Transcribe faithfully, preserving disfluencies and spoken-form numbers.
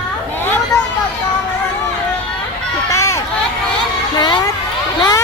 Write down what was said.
พี่เต้ แมทแมท.